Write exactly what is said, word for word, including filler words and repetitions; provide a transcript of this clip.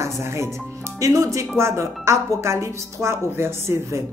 Nazareth. Il nous dit quoi dans Apocalypse trois au verset vingt?